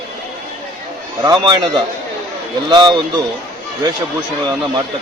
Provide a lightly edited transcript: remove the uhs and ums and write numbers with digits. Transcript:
ರಾಮಾಯಣದ ಎಲ್ಲ ಒಂದು ವೇಷಭೂಷಣಗಳನ್ನು ಮಾಡ್ತಕ್ಕಂಥ.